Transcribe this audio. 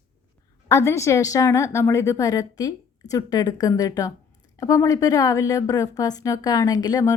അതിന് ശേഷമാണ് നമ്മളിത് പരത്തി ചുട്ടെടുക്കുന്നത് കേട്ടോ. അപ്പോൾ നമ്മളിപ്പോൾ രാവിലെ ബ്രേക്ക്ഫാസ്റ്റിനൊക്കെ ആണെങ്കിൽ നമ്മൾ